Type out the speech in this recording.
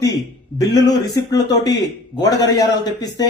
బిల్లులు రిసిప్ట్లతోటి గోడ గడియారాలు తెప్పిస్తే.